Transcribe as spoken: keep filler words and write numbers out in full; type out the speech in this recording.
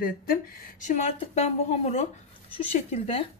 Ettim. Şimdi artık ben bu hamuru şu şekilde.